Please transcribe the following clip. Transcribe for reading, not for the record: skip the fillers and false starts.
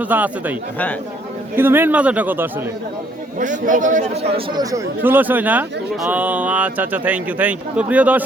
যা আছে তাই। হ্যাঁ। কিন্তু মেইন বাজারটা কত আসলে? 1600 না? ও আচ্ছা আচ্ছা, thank you, thank. তো প্রিয় দর্শক।